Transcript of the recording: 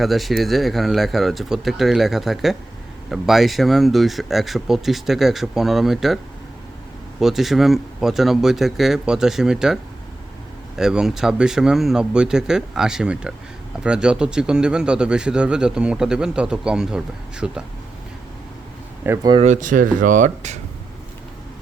1000 সিরিজে এখানে লেখা রয়েছে, প্রত্যেকটারই লেখা থাকে। 22 mm 125 থেকে 115 মিটার, 25 mm 95 থেকে 85 মিটার এবং 26 mm 90 থেকে 80 মিটার। আপনারা যত চিকন দিবেন তত বেশি ধরবে, যত মোটা দেবেন তত কম ধরবে সুতা। এরপর রয়েছে রড।